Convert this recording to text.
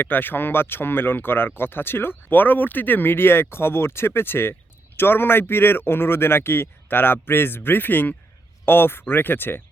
একটা সংবাদ সম্মেলন করার কথা ছিল। পরবর্তীতে মিডিয়ায় খবর ছেপেছে চরমোনাই পীরের অনুরোধে নাকি তারা press briefing of রেখেছে।